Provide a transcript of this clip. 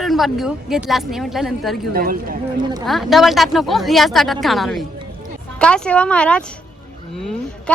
भात घेऊ, घेतलाच नाही म्हटलं नंतर घेऊ. हा, डबल ताट नको, याच ताटात खाणार मी. काय सेवा महाराज?